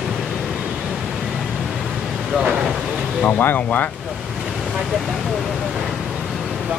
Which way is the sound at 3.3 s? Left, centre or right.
Left.